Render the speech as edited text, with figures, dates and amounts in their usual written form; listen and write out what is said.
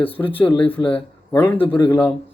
Spiritual லைஃப்பில் வளர்ந்து பெருகலாம்.